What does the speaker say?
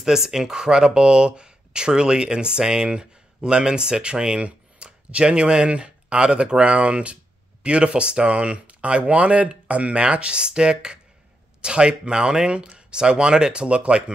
This incredible, truly insane lemon citrine, genuine, out of the ground, beautiful stone. I wanted a matchstick type mounting, so I wanted it to look like